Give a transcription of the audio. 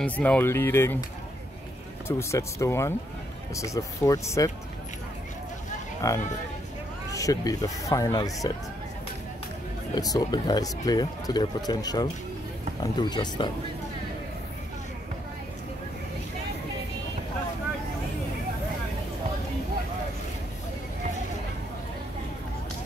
Now leading 2 sets to 1. This is the fourth set and should be the final set. Let's hope the guys play to their potential and do just that.